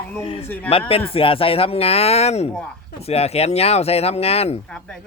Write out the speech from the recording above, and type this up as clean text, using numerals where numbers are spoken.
นุ่งสินะ มันเป็นเสื้อใส่ทำงาน บ่ เสื้อแขนยาวใส่ทำงาน ครับได้